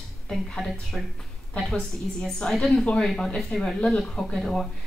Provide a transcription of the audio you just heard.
then cut it through. That was the easiest. So I didn't worry about if they were a little crooked or